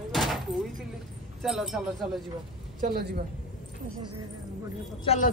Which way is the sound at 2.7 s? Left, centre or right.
Right.